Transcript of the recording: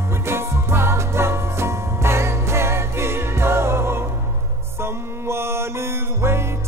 With his problems and heavy load, someone is waiting.